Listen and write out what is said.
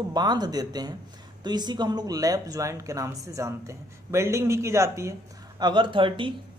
बांध देते हैं, तो इसी को हम लोग लैप ज्वाइंट के नाम से जानते हैं। वेल्डिंग भी की जाती है। अगर 30